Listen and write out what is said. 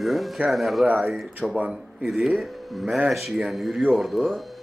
Gün kâne râ'i çoban idi, mâşiyen yürüyordu.